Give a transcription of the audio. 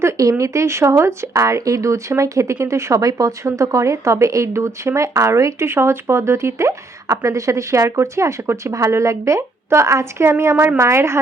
তো এমনিতেই সহজ, আর এই দুধ সেমাই খেতে কিন্তু সবাই পছন্দ করে। তবে এই দুধ সেমাই আরও একটু সহজ পদ্ধতিতে আপনাদের সাথে শেয়ার করছি, আশা করছি ভালো লাগবে। তো আজকে আমি আমার মায়ের